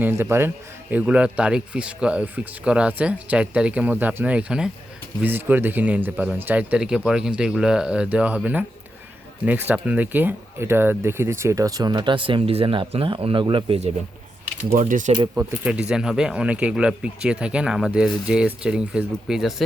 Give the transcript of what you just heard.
নিতে পারেন। এগুলোর তারিখ ফিক্স করা আছে, 4 তারিখের মধ্যে আপনারা এখানে ভিজিট করে দেখে নিয়ে নিতে পারবেন। 4 তারিখের পরে কিন্তু এগুলো দেওয়া হবে না। নেক্সট আপনাদেরকে এটা দেখিয়ে দিচ্ছি, এটা হচ্ছে ওনাটা, সেম ডিজাইনে আপনারা ওনাগুলো পেয়ে যাবেন। গর্জেস টাইপের প্রত্যেকটা ডিজাইন হবে। অনেকে এগুলো পিক চেয়ে থাকেন, আমাদের যে trading Facebook page আছে।